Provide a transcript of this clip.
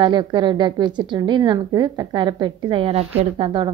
ഒക്കെ റെഡിയാക്കി വെച്ചിട്ടുണ്ട്. ഇനി നമുക്ക് തക്കാരപ്പെട്ടി തയ്യാറാക്കി എടുക്കാൻ തുടങ്ങാം.